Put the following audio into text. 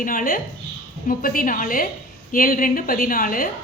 4 34, 7 2 14.